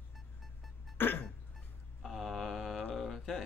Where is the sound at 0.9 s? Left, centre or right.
Left.